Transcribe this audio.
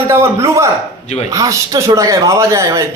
এটা আবার ব্লুবার। জি ভাই। 800 টাকায় ভাবা যায় ভাই।